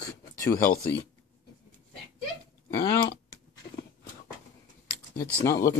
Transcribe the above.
too healthy. It's infected? Well, it's not looking.